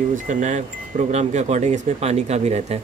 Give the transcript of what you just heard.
Use करना है, programme के अकॉर्डिंग इसमें पानी का भी रहता है।